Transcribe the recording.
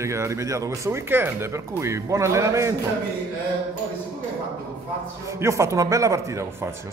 Che ha rimediato questo weekend, per cui buon allenamento. Scusami, Boris, tu che hai fatto con Fazio? Io ho fatto una bella partita con Fazio.